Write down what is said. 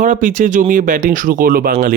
ভরা পিচে জমিয়ে ব্যাটিং শুরু করলো বাঙালি।